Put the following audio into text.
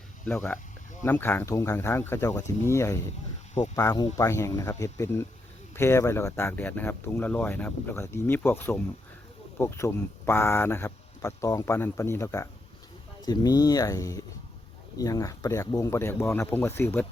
แล้วก็น้ำขางทงขางทางเขาเจ้าก็สิมีไอ้พวกปลาหงปลาแห้งนะครับเฮ็ดเป็นแพไว้แล้วก็ตากแดดนะครับถุงละ100นะครับแล้วก็สิมีพวกสมปลานะครับปลาตองปลานันปลานี้แล้วก็ สิมีไอ้ อิหยังอะปลาแดกบงปลาแดกบองนะผมก็ซื้อเบิด